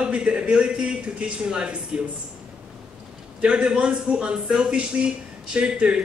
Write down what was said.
With the ability to teach me life skills. They are the ones who unselfishly shared their